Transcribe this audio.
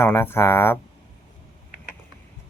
นะครับ